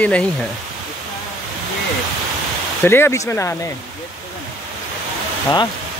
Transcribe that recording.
ये नहीं है, चलिएगा बीच में नहाने। हाँ।